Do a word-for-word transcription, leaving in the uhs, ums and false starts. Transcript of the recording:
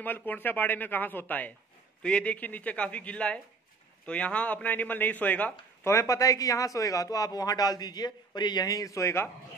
Animal कौन से बाड़े में कहाँ सोता है। तो ये देखिए नीचे काफ़ी गिल्ला है, तो यहाँ अपना एनिमल नहीं सोएगा। तो हमें पता है कि यहाँ सोएगा तो आप वहाँ डाल दीजिए और ये यहीं सोएगा।